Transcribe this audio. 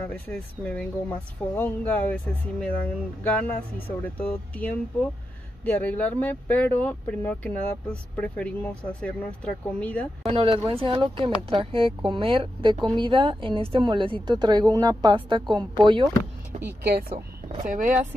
A veces me vengo más fodonga, a veces sí me dan ganas y sobre todo tiempo de arreglarme, pero primero que nada pues preferimos hacer nuestra comida. Bueno, les voy a enseñar lo que me traje de comer. De comida, en este molecito traigo una pasta con pollo y queso. Se ve así.